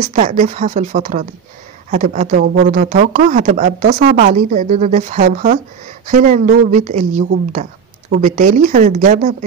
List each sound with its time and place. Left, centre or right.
0.0 s speech: right